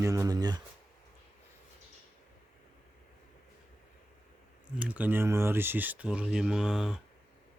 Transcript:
Yung ano niya. Yung kanyang mga resistor, yung mga.